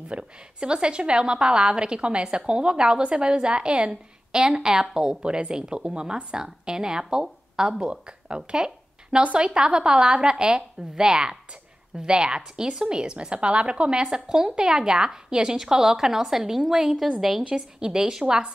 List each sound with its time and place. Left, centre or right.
0.1 s a woman's voice: right